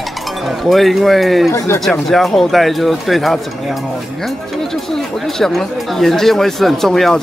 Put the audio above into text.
不会因为是蒋家后代就对他怎么样哦。你看这个就是，我就讲了，眼见为实很重要。